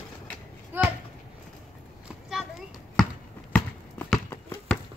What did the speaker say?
Good. Stop.